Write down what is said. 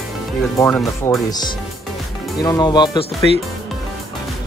He was born in the 40s. You don't know about Pistol Pete?